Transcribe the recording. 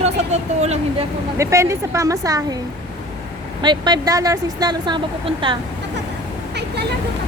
Pero sa totoo lang, hindi ako nag... Depende sa pamasahe. May $5, $6 saan ka ba pupunta? $5.